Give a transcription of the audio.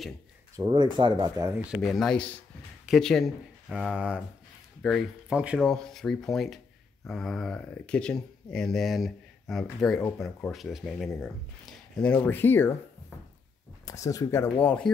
So we're really excited about that. I think it's going to be a nice kitchen, very functional 3-point kitchen, and then very open, of course, to this main living room. And then over here, since we've got a wall here,